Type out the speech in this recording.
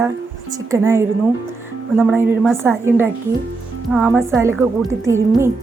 ചിക്കനായിരുന്നു. അപ്പോൾ നമ്മളതിനൊരു മസാല ഉണ്ടാക്കി. ആ മസാലയൊക്കെ കൂട്ടി തിരുമ്മി.